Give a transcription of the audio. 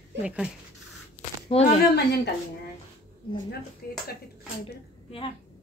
देखो हो गया। मंजन कर लिया है। मंजन तो केक कटी तो खाई।